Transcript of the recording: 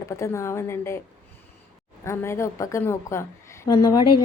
അടുപ്പത്ത് നാവുന്നുണ്ട്. അമ്മയത് ഒപ്പൊക്കെ നോക്കുക. വന്നപാടെ.